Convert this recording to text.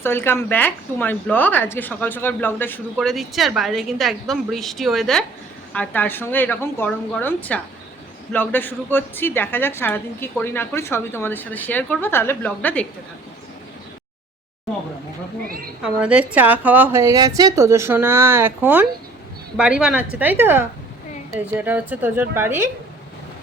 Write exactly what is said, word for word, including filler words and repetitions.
Welcome back to my blog. আজকে সকাল সকাল ব্লগটা শুরু করে দিচ্ছি, আর বাইরে কিন্তু একদম বৃষ্টি ওয়েদার, আর তার সঙ্গে এরকম গরম গরম চা। ব্লগটা শুরু করছি, দেখা যাক সারাদিন কি করি না করি সবই তোমাদের সাথে শেয়ার করবো, তাহলে ব্লগটা দেখতে থাকো। আমাদের চা খাওয়া হয়ে গেছে। তোজো সোনা এখন বাড়ি বানাচ্ছে, তাই তো? এই যে এটা হচ্ছে তোজোর বাড়ি।